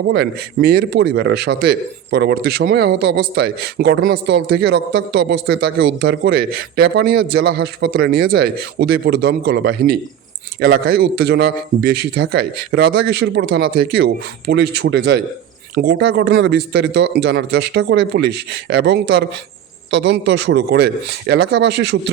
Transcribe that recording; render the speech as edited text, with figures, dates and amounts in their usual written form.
বলেন মেয়ের পরিবারের সাথে। পরবর্তী সময় আহত অবস্থায় ঘটনাস্থল থেকে রক্তাক্ত অবস্থায় তাকে উদ্ধার করে টেপানিয়া জেলা হাসপাতালে নিয়ে যায় উদয়পুর দমকল বাহিনী। এলাকায় উত্তেজনা বেশি থাকায় রাধাকিশোরপুর থানা থেকেও পুলিশ ছুটে যায়। গোটা ঘটনার বিস্তারিত জানার চেষ্টা করে পুলিশ এবং তার তদন্ত শুরু করে। এলাকাবাসী সূত্রে।